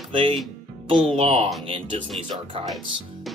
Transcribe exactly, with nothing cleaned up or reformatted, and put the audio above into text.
They belong in Disney's archives.